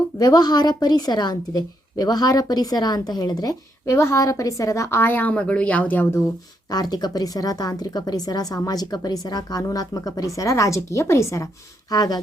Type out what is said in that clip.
ವ್ಯವಹಾರ ಪರಿಸರ ಅಂತಿದೆ. ವ್ಯವಹಾರ ಪರಿಸರ ಅಂತ ಹೇಳಿದ್ರೆ ವ್ಯವಹಾರ ಪರಿಸರದ ಆಯಾಮಗಳು ಯಾವ್ದ್ಯಾವುದು? ಆರ್ಥಿಕ ಪರಿಸರ, ತಾಂತ್ರಿಕ ಪರಿಸರ, ಸಾಮಾಜಿಕ ಪರಿಸರ, ಕಾನೂನಾತ್ಮಕ ಪರಿಸರ, ರಾಜಕೀಯ ಪರಿಸರ. ಹಾಗಾಗಿ.